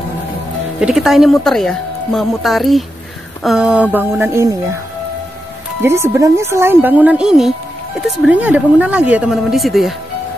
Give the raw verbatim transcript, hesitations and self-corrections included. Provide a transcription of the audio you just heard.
Jadi kita ini muter ya, memutari uh, bangunan ini ya. Jadi sebenarnya selain bangunan ini, itu sebenarnya ada bangunan lagi ya teman-teman di situ ya.